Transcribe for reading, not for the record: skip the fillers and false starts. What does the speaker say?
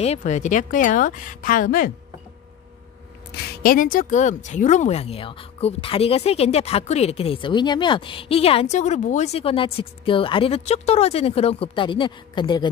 보여드렸고요. 다음은 얘는 조금 자, 요런 모양이에요. 그 다리가 세 개인데 밖으로 이렇게 돼 있어. 왜냐면 이게 안쪽으로 모아지거나 그 아래로 쭉 떨어지는 그런 굽다리는.